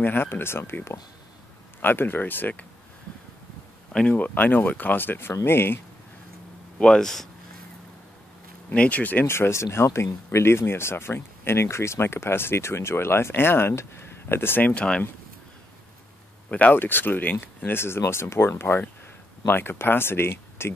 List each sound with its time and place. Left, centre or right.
0.0 s speech: left
3.9 s speech: centre
6.8 s speech: centre
8.6 s speech: centre
16.4 s speech: centre